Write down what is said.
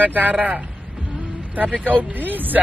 Pengacara. Tapi kau bisa.